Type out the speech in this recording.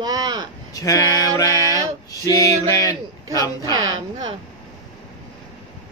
ว่า แชร์แล้วชื่อเล่นคำถาม ค่ะ